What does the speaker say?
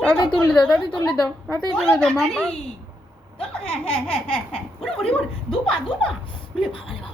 তাড়াতাড়ি তুলে দাও, তাড়াতাড়ি তুলে দাও, তাড়াতাড়ি তুলে দাও মামা। হ্যাঁ হ্যাঁ হ্যাঁ হ্যাঁ হ্যাঁ, ওরে ওরে ওরে, দুপা দুপা, ওরে বাবা রে বাবা।